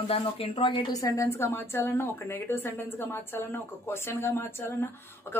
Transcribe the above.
దాన్ని ఒక interrogative sentence గా మార్చాలన్నా, ఒక నెగటివ్ సెంటెన్స్ గా మార్చాలన్నా, ఒక క్వశ్చన్ గా మార్చాలన్నా, ఒక